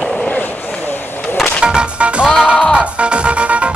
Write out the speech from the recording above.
Ah!